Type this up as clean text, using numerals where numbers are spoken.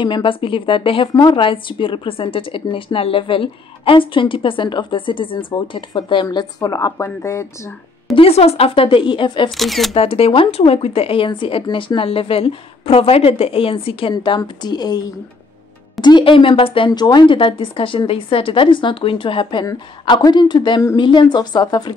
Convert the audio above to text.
Members believe that they have more rights to be represented at national level as 20% of the citizens voted for them. Let's follow up on that. This was after the EFF stated that they want to work with the ANC at national level, provided the ANC can dump DA. DA members then joined that discussion. They said that is not going to happen. According to them, millions of South Africans